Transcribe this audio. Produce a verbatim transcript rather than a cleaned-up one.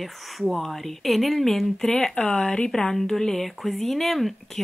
Fuori. E nel mentre uh, riprendo le cosine che